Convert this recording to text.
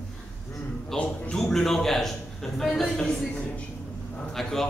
Donc, double langage. Двойной язык. D'accord.